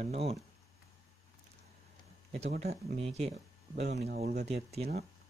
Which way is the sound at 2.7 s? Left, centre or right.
Right.